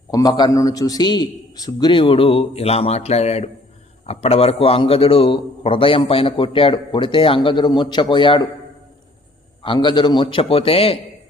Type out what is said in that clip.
కుంభకర్ణును చూసి సుగ్రీవుడు ఇలా మాట్లాడాడు. అప్పటి వరకు అంగదుడు హృదయం పైన కొట్టాడు. కొడితే అంగదుడు మూర్ఛపోయాడు. అంగదుడు మూర్ఛపోతే